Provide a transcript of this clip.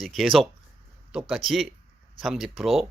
계속 똑같이 30%